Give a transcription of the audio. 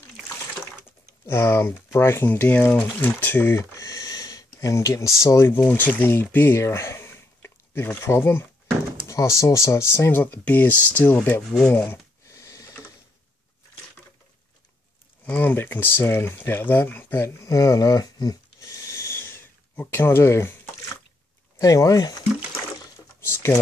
breaking down into and getting soluble into the beer. Bit of a problem. Plus also it seems like the beer's still a bit warm. I'm a bit concerned about that, but I don't know. What can I do? Anyway, just going